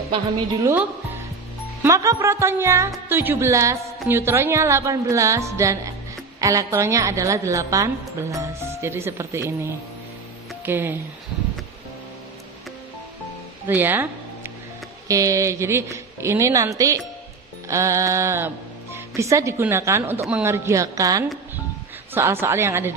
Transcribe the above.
Pahami dulu. Maka protonnya 17, neutronnya 18, dan elektronnya adalah 18. Jadi seperti ini. Oke. Itu ya. Oke, jadi ini nanti bisa digunakan untuk mengerjakan soal-soal yang ada.